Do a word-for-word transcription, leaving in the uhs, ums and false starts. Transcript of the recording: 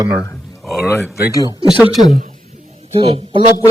Honor. All right, thank you. Mister Chair, Chair, follow up ko.